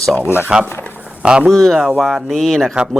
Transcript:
2 นะครับ เมื่อวานนี้นะครับ